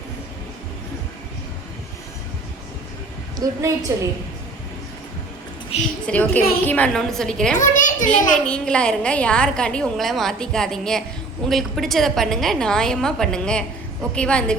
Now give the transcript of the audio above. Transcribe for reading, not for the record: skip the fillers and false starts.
Good night சொல்லி. சரி, okay. முக்கியமாக இன்னொன்று சொல்லிக்கிறேன். நீங்கள் நீங்களாக இருங்க, யாருக்காண்டி உங்களை மாற்றிக்காதீங்க. உங்களுக்கு பிடிச்சதை பண்ணுங்கள், நியாயமாக பண்ணுங்கள். ஓகேவா? இந்த.